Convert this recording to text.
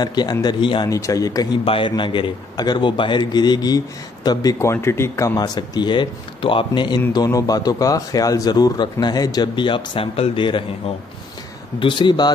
के अंदर ही आनी चाहिए, कहीं बाहर ना गिरे। अगर वो बाहर गिरेगी तब भी क्वांटिटी कम आ सकती है। तो आपने इन दोनों बातों का ख्याल ज़रूर रखना है जब भी आप सैंपल दे रहे हों। दूसरी बात।